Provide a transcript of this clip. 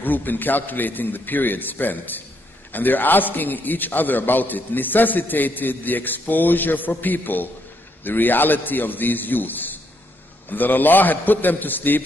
Group in calculating the period spent, and their asking each other about it, necessitated the exposure for people the reality of these youths, and that Allah had put them to sleep.